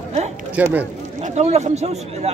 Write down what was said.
الثمن عطاونا 75.